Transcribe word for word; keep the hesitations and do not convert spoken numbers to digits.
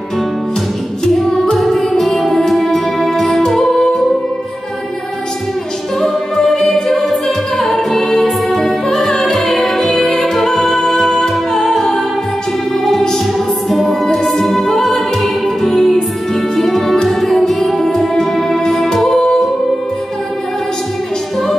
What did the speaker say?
И кем бы ты ни был, у, однажды мечта уведет за карниз. Мы падаем в небо, чуть позже мы с легкостью падаем вниз. И кем бы ты ни был, у, однажды мечта.